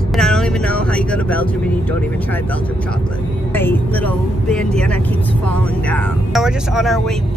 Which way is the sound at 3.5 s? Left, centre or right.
Centre.